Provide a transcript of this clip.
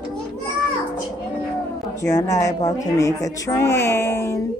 Gio and I about to make a train.